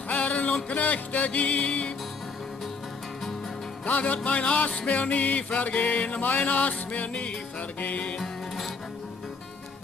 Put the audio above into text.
Herren und Knechte gibt, da wird mein Hass mir nie vergehen, mein Hass mir nie vergehen.